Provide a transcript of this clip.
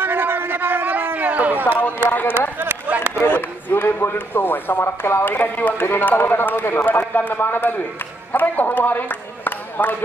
දිශාව තියාගෙන නේද? Julienne bowling තෝමයි සමහරක් වෙලාවට ඒක ජීවන් දෙන වැඩක් ගන්න මාන බැලුවේ. හැබැයි කොහොම හරි.